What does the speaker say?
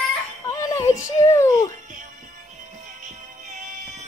Anna, it's you!